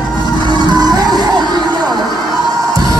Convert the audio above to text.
Fucking go.